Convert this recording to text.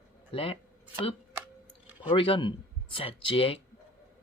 และปึ๊บ Porygon ZGX.